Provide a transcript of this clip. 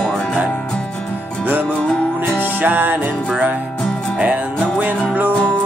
Night. The moon is shining bright and the wind blows.